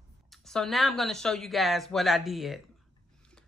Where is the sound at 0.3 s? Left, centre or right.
Centre.